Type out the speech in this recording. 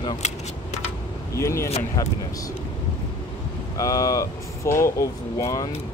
No. Union and happiness. Four of Wands.